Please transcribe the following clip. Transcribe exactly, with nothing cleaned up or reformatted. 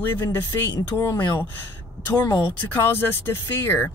Live in defeat and turmoil, turmoil, to cause us to fear.